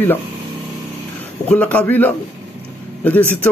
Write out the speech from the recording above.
وكل قبيلة لديها.